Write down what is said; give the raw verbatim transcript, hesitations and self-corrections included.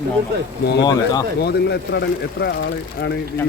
മോങ്ങത്ത്. മോങ്ങത്ത് നിങ്ങൾ എത്ര അടങ്ങ- എത്ര ആള് ആണ് ഈ?